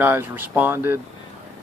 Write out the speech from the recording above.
Guys responded.